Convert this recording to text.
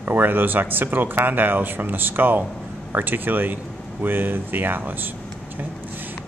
Or where those occipital condyles from the skull articulate with the atlas. Okay?